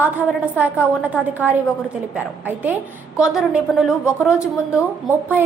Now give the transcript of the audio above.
వాతావరణ శాఖ ఉన్నతాధికారి ఒకరు తెలిపారు. అయితే కొందరు నిపుణులు ఒకరోజు ముందు 30